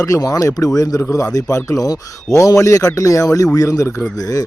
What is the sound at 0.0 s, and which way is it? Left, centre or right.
Speech, left.